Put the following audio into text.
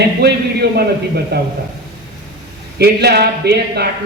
કોઈ વિડીયોમાં નથી બતાવતા. એટલે આ બે કાટ.